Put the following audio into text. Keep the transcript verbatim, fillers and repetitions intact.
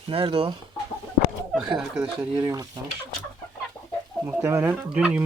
Nerede o? Bakın arkadaşlar, yere yumurtlamış. Muhtemelen dün yumurtlamış.